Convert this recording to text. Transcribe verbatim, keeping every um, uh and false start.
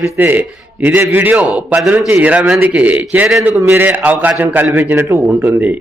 ఇస్తే ఇదే వీడియో పది నుంచి ఇరవై మందికి చేరేందుకు మీరే అవకాశం కల్పించినట్లు ఉంటుంది.